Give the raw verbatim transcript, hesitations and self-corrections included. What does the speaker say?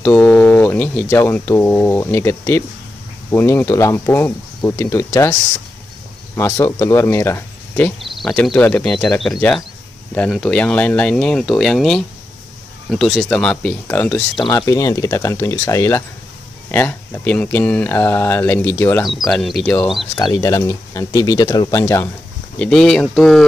Untuk ni hijau untuk negatif, kuning untuk lampu, putih untuk cas, masuk keluar merah. Okey, macam tu lah dia punya cara kerja. Dan untuk yang lain-lain ni, untuk yang ni untuk sistem api. Kalau untuk sistem api ni nanti kita akan tunjuk sekali lah ya, tapi mungkin uh, lain video lah, bukan video sekali dalam ni, nanti video terlalu panjang. Jadi untuk